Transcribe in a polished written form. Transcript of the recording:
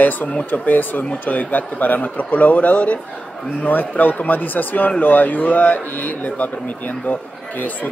Eso mucho peso y mucho desgaste para nuestros colaboradores. Nuestra automatización los ayuda y les va permitiendo que sus